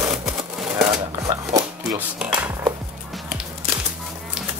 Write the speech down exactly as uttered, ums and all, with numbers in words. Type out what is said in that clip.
Ya, nggak kena Hot Wheels-nya.